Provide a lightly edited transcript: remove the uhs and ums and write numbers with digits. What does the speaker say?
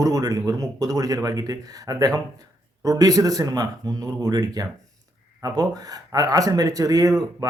കോടി അടിക്കും. വെറും 30 കോടി ചിലവാക്കിയിട്ട് അദ്ദേഹം പ്രൊഡ്യൂസ് ചെയ്ത സിനിമ 300 കോടി അടിക്കുകയാണ്. അപ്പോൾ ആ സിനിമയിൽ ചെറിയൊരു